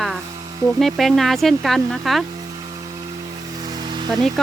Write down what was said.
ปลูกในแปลงนาเช่นกันนะคะ ตอนนี้ก็